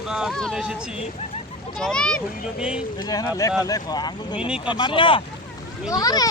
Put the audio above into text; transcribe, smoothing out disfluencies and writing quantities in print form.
আমরা চলে এসেছি চর ভৈরবী। লেখো লেখো, আঙ্গুল মিনি কক্সবাজার।